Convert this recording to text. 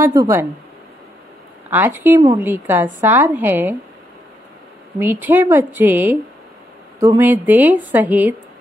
मधुबन। आज की मुरली का सार है, मीठे बच्चे, तुम्हें देह सहित।